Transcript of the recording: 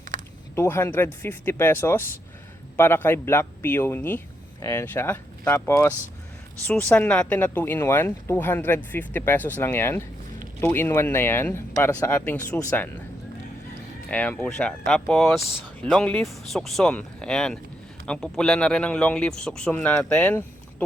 250 pesos para kay Black Peony. Ayan siya. Tapos, Susan natin na 2-in-1, 250 pesos lang yan. 2-in-1 na yan para sa ating Susan. Ayan po siya. Tapos, long leaf suksom. Ayan. Ang pupula na rin ng long leaf suksom natin.